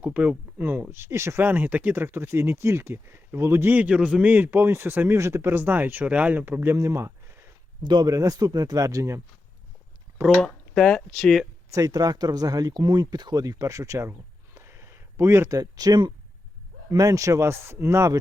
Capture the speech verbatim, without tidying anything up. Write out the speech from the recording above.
Купив, ну, і шифенги, такі тракторці, і не тільки. І володіють і розуміють повністю, самі вже тепер знають, що реально проблем нема. Добре, наступне твердження. Про те, чи цей трактор взагалі кому він підходить в першу чергу. Повірте, чим менше у вас навичок,